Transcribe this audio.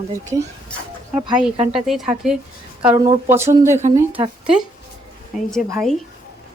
আমাদেরকে। আর ভাই এখানটাতেই থাকে, কারণ ওর পছন্দ এখানে থাকতে। এই যে ভাই।